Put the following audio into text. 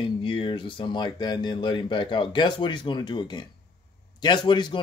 Years or something like that, and then let him back out. Guess what he's going to do again? Guess what he's going